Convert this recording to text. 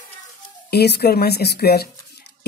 A square minus A square.